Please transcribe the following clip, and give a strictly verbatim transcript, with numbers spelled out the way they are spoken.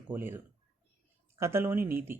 కోలేదు. కథలోని నీతి.